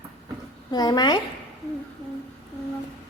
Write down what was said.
เหนื่อยไหม